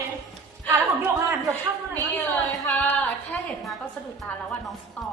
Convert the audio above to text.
อ่ะแล้วของหยกอ่ะหยกชอบตัวไหน นี่เลยค่ะ แค่เห็นมาก็สะดุดตาแล้วว่าน้องสตอ